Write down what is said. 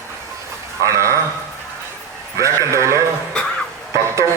ஆனா வேக்கண்ட் எவ்வளோ? 19.